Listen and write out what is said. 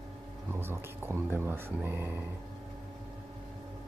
覗き込んでますね。